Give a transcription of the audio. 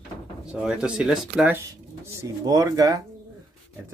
So ito sila Splash, si Borga, ito.